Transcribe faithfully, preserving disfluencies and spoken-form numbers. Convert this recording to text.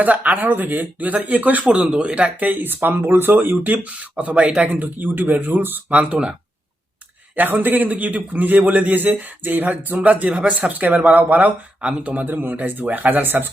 হাজার আঠারো থেকে দুই হাজার একুশ পর্যন্ত এটাকে স্পাম বলছো ইউটিউব, অথবা এটা কিন্তু ইউটিউবের রুলস মানতো না। এখন থেকে কিন্তু ইউটিউব নিজেই বলে দিয়েছে যে এইভাবে তোমরা যেভাবে সাবস্ক্রাইবার বাড়াও বাড়াও, আমি তোমাদের মনিটাইজ দিব এক হাজার।